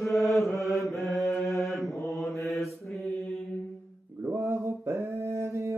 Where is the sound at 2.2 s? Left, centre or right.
Left.